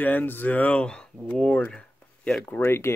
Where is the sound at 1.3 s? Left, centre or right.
Left.